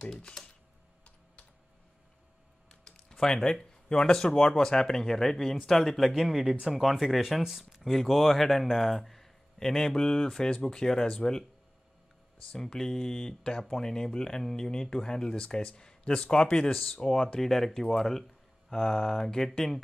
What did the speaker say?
Page. Fine, right? You understood what was happening here, right? We installed the plugin, we did some configurations. We'll go ahead and enable Facebook here as well. Simply tap on enable, and you need to handle this, guys. Just copy this OAuth redirect URL, get into